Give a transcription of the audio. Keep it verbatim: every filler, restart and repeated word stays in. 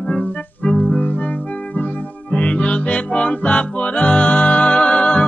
Venho de Ponta Porã.